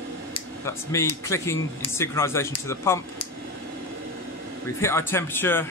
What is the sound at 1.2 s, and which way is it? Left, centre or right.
Speech, centre.